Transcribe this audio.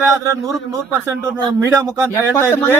ಆದ್ರೆ 100ಕ್ಕೆ 100% ಮೀಡಿಯಾ ಮುಖಾಂತರ ಹೇಳ್ತಾ ಇದ್ವಿ.